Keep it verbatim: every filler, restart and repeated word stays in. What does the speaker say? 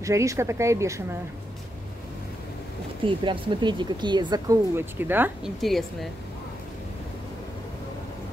Жаришка такая бешеная. Ух ты, прям смотрите, какие закоулочки, да? Интересные.